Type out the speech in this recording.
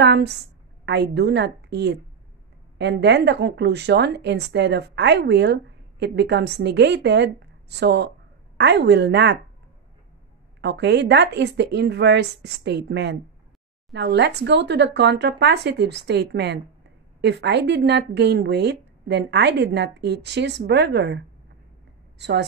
Becomes I do not eat. And then the conclusion, instead of I will, it becomes negated, so I will not. Okay, that is the inverse statement. Now let's go to the contrapositive statement. If I did not gain weight, then I did not eat cheeseburger. So as